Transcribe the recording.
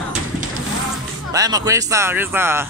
Beh, ma questa.